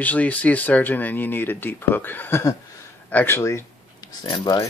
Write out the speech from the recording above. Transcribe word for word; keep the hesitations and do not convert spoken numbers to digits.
Usually you see a sergeant and you need a deep hook. Actually, stand by.